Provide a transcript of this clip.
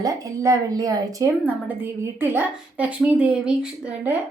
എല്ലാ വെള്ളിയാഴ്ചയും നമ്മുടെ വീട്ടിൽ ലക്ഷ്മി ദേവിയുടെ.